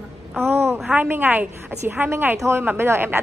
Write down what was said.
Ồ, 20 ngày, chỉ 20 ngày thôi mà bây giờ em đã.